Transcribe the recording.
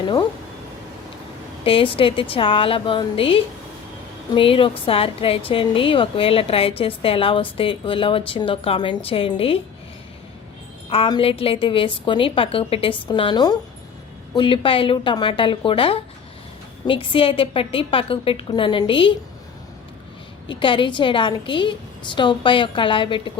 Taste అయితే చాలా బాగుంది. మీరు ఒకసారి ట్రై చేయండి. ఒకవేళ ట్రై చేస్తే ఎలా వచ్చిందో కామెంట్ చేయండి. ఆమ్లెట్లు అయితే వేసుకొని పక్కకు పెట్టేసుకున్నాను. ఉల్లిపాయలు టమాటాలు కూడా మిక్సీ అయితే పట్టి పక్కకు పెట్టుకున్నానండి. ఈ కర్రీ చేయడానికి స్టవ్ పై ఒక కళాయి పెట్టుకుని.